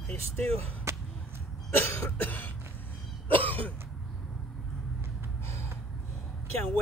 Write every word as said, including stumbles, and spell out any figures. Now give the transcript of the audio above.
I still can't wait.